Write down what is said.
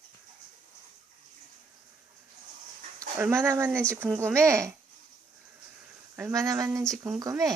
얼마 남았는지 궁금해? 얼마 남았는지 궁금해?